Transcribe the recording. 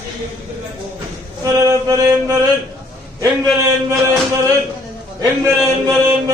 80, 80, 80, 80, 80, 80, 80.